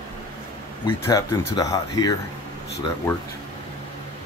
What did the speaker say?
We tapped into the hot here, so that worked.